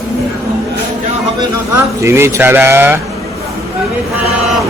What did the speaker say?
চিনি ছাড়া।